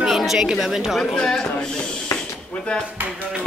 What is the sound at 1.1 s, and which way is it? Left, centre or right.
Speech, centre.